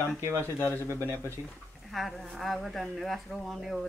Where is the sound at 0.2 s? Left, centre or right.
Right.